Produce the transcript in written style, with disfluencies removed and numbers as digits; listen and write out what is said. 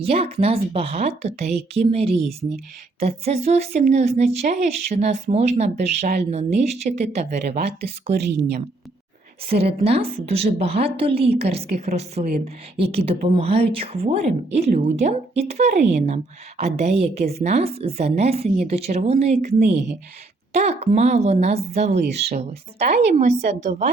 Як нас багато та які ми різні. Та це зовсім не означає, що нас можна безжально нищити та виривати з корінням. Серед нас дуже багато лікарських рослин, які допомагають хворим і людям, і тваринам, а деякі з нас занесені до Червоної книги. Так мало нас залишилось. Звертаємося до вас.